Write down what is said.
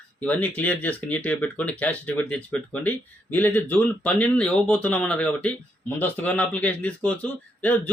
ఇవన్నీ క్లియర్ చేసుకుని నీట్గా పెట్టుకోండి. క్యాస్ట్ సర్టిఫికేట్ తెచ్చి పెట్టుకోండి. వీలైతే జూన్ 12 ఇవ్వబోతున్నామన్నారు కాబట్టి ముందస్తుగానే అప్లికేషన్ తీసుకోవచ్చు, లేదా.